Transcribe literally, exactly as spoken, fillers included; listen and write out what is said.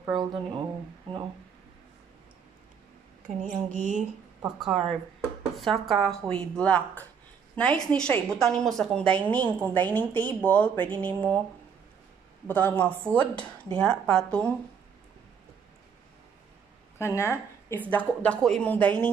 Pearl do ni oh, ano? Kani ang gi pa-carve sa kahoy black. Nice ni siya, ibutang nimo sa kung dining, kung dining table, pwede nimo butang ang mga food diha patong kana. If dako dako imong dining.